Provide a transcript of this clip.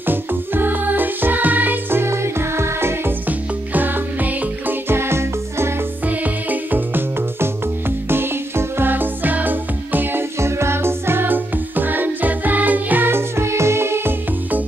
Moonshine tonight, come make we dance and sing. Me do rock so, you do rock so, under banyan tree.